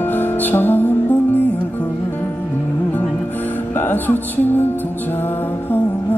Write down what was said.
처음 본 네 얼굴 마주친 눈동자.